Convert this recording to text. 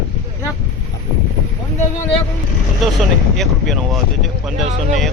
1501 રૂપિયાનો ભાવ છે, 1501.